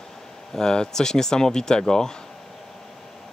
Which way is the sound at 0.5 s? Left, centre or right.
Centre.